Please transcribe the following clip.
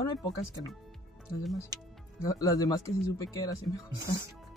Bueno, hay pocas que no. Las demás sí. Las demás que sí supe que era, sí me gustan.